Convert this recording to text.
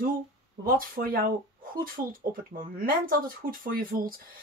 Doe wat voor jou goed voelt op het moment dat het goed voor je voelt.